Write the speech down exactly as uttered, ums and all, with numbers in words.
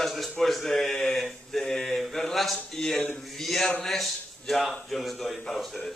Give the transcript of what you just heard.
Después de, de verlas y el viernes ya yo les doy para ustedes.